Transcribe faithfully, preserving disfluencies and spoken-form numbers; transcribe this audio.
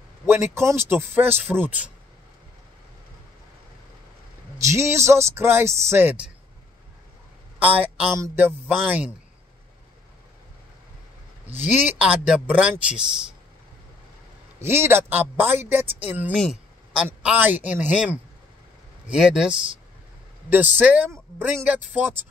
When it comes to first fruit, Jesus Christ said, I am the vine, ye are the branches. He that abideth in me, and I in him. Hear this. The same bringeth forth.